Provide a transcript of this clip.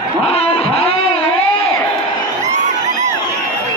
ఆహా!